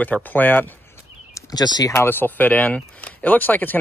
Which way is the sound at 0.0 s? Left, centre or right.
Left.